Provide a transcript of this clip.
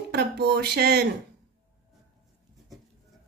Proportion.